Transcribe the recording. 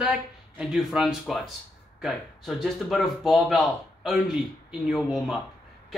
And do front squats. Okay, so just a bit of barbell only in your warm-up.